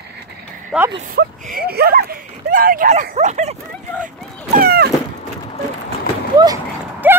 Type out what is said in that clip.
Oh, fuck. I gotta run. What?